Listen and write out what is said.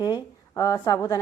हे साबुदाणा.